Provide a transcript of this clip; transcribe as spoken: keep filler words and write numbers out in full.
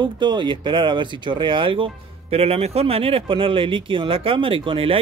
Y esperar a ver si chorrea algo. Pero la mejor manera es ponerle líquido en la cámara y con el aire.